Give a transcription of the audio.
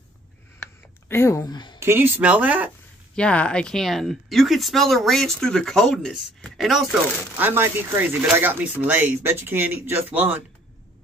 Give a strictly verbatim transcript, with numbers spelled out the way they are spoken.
Ew. Can you smell that? Yeah, I can. You can smell the ranch through the coldness. And also, I might be crazy, but I got me some Lay's. Bet you can't eat just one.